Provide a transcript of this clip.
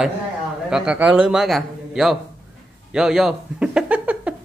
Có lưới mới kìa. Vô. Vô vô.